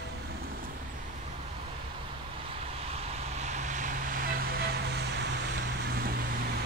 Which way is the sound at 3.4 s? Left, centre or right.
Right.